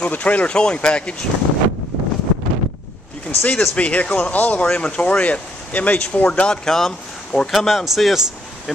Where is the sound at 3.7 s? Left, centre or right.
Left.